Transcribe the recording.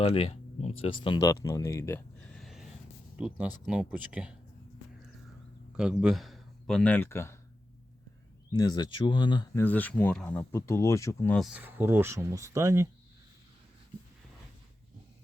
Далі, ну, це стандартно в них йде. Тут у нас кнопочки, как бы панелька не зачугана, не зашморгана. Потолочок у нас в хорошому стані.